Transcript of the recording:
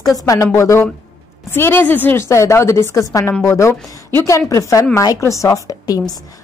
Discuss பண்ணும்போதோ, serious issues ஏதாவது discuss பண்ணும்போதோ, you can prefer Microsoft Teams.